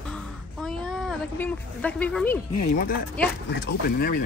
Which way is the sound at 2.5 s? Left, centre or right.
Left.